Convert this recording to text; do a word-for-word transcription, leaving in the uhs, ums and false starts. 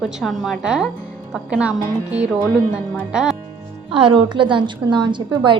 వచ్చాం అనమాట. పక్కన అమ్మమ్మకి రోల్ ఉందన్నమాట. ఆ రోట్లో దంచుకుందాం అని చెప్పి బయట.